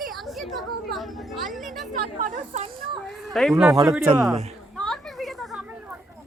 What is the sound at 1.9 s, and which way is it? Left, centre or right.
Speech, right.